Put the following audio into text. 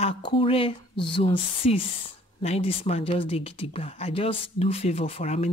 Akure Zone 6. Na this man just dey gidigba. I just do favor for am.